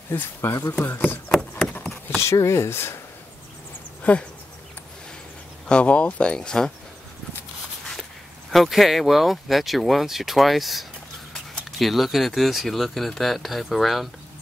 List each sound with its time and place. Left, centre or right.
0.1 s speech: left
1.6 s a sound: centre
2.4 s speech: left
4.0 s speech: left
5.7 s speech: centre
8.6 s speech: centre